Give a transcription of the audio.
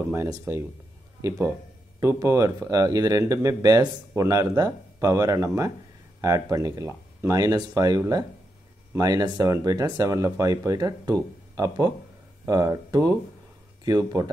Minus 5. இப்போது 2 power, இது ரெண்டுமே பேஸ் ஒன்றா இருந்தால் பவரை நம்ம ஆட் பண்ணிக்கலாம். மைனஸ் 5ல் மைனஸ் 7 போயிட்டா, 7ல் 5 போயிட்டா 2. அப்போது 2 கியூப் போட்டால்.